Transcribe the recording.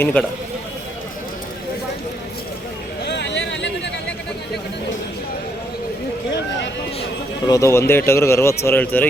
ಕಡ ನೋಡೋದು ಒಂದೇ ಟಗರಿಗೆ 60,000 ಹೇಳ್ತಾರೆ.